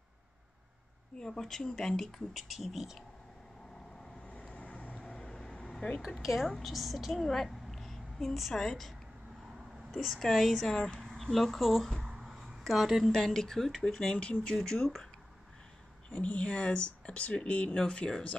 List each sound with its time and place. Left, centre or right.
1.1 s speech: centre
2.3 s a woman's voice: centre
4.3 s vehicle: left
5.0 s vehicle: centre
5.8 s a woman's voice: centre
6.0 s a woman's voice: centre
11.1 s speech: centre
12.1 s a sound: centre
13.1 s speech: centre
14.1 s speech: left
14.4 s speech: centre
16.1 s speech: left